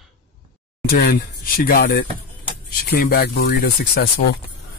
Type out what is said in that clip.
Turn. She got it. She came back burrito successful.